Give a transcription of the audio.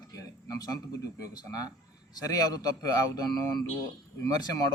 ಹೇಳಿ ನಮ್ಮ ಸ್ವಂತ ಬುದ್ಧಿ ಉಪಯೋಗಿಸೋಣ. ಸರಿ ಯಾವುದು, ತಪ್ಪು ಯಾವುದು ಅನ್ನೋ ಒಂದು ವಿಮರ್ಶೆ ಮಾಡೋ.